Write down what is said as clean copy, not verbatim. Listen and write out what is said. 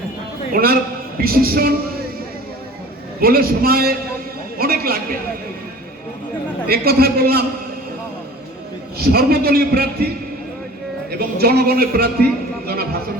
ওনার বিশেষণ বলে সময় অনেক লাগবে। এক কথায় বললাম, সর্বদলীয় প্রার্থী এবং জনগণের প্রার্থী জনাব হাসান।